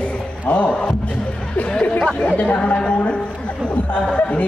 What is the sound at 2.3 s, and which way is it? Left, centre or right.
Speech, left.